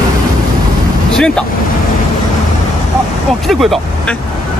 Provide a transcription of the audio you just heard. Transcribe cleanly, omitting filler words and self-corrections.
シエンタ。あ、来てくれた。え。